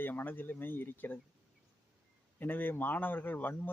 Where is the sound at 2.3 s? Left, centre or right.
Left.